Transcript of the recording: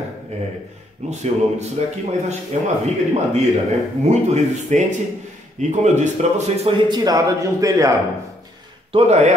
Não sei o nome disso daqui, mas acho que é uma viga de madeira, né? Muito resistente e, como eu disse para vocês, foi retirada de um telhado. Toda